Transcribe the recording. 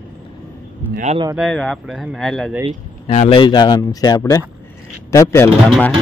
હાલો ડાયરો આપણે છે ને હાલા જઈ, ત્યાં લઈ જવાનું છે આપણે તપેલું. આમાં.